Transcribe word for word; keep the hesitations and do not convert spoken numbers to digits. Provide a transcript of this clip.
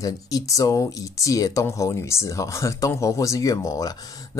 成一周一届东侯女士哈，东侯或是怨魔啦。